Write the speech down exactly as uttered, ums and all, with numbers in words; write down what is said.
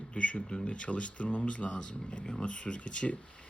Düşündüğünde çalıştırmamız lazım geliyor ama süzgeci.